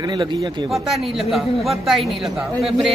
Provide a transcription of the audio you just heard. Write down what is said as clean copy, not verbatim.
नहीं लग्गी जां केह्? पता नहीं लगा, पता ही नहीं लगा। कोई ब्रेक।